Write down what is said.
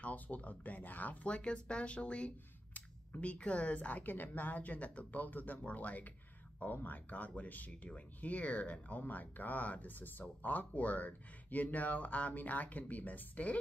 Household of Ben Affleck especially, because I can imagine that the both of them were like, oh my God, what is she doing here? And oh my God, this is so awkward. You know, I mean, I can be mistaken.